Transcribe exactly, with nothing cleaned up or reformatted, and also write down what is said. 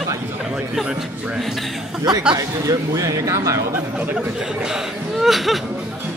I like the amount of bread. 如果你計，如果每樣嘢加埋，我都唔覺得佢值。